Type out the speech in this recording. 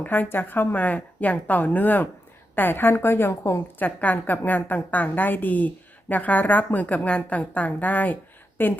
ท่านจะเข้ามาอย่างต่อเนื่อง แต่ท่านก็ยังคงจัดการกับงานต่างๆได้ดีนะคะ รับมือกับงานต่างๆได้ เป็น